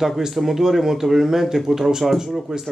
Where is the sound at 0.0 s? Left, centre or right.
Centre.